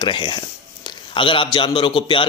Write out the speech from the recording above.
रहे हैं। अगर आप जानवरों को प्यार